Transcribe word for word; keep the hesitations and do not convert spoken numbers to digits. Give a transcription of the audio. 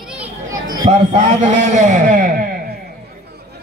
प्रसाद ले ले।